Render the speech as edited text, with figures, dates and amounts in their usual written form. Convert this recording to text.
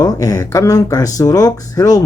예, 까면 깔수록 새로운.